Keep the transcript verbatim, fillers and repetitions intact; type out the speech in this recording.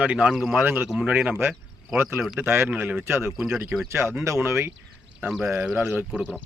முன்னாடி நான்கு மாதங்களுக்கு முன்னாடியே நம்ம குளத்துல விட்டு தயார் நிலையில் வச்சு அதை குஞ்சடிக்க வச்சு அந்த உணவை நம்ம விரால்களுக்கு கொடுக்குறோம்.